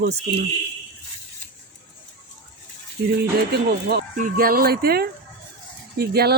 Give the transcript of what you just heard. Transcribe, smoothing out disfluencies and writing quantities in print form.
కోసుకుందాం. ఇదైతే ఇంకొక ఈ గెలలు అయితే ఈ గెల.